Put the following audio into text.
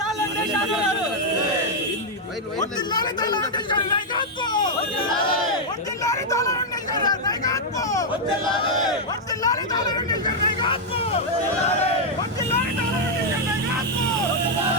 వర్ధిల్లాలి దాలా వెంకటేష్ గారి నాయకత్వం! వర్ధిల్లాలి దాలా వెంకటేష్ గారి నాయకత్వం! వర్ధిల్లాలి దాలా వెంకటేష్ గారి నాయకత్వం! వర్ధిల్లాలి దాలా వెంకటేష్ గారి నాయకత్వం!